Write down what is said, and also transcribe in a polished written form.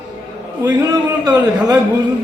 ওইগুলো কোনো ব্যাপার না, খেলায় ভুল।